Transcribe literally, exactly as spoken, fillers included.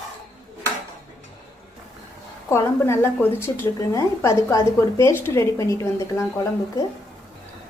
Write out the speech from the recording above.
குழம்பு நல்லா கொதிச்சிட்ருக்குங்க. இப்போ அதுக்கு அதுக்கு ஒரு பேஸ்ட் ரெடி பண்ணிட்டு வந்துக்கலாம் குழம்புக்கு.